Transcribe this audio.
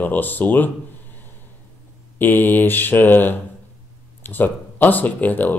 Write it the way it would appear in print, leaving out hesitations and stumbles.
Rosszul, és szóval az, hogy például